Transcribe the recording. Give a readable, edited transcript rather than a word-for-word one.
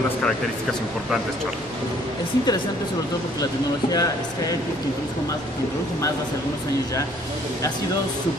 Unas características importantes, Charlie. Es interesante sobre todo porque la tecnología Skyactiv que introdujo Mazda hace algunos años ya ha sido